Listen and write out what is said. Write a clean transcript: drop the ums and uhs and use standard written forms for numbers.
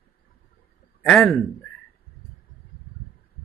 And.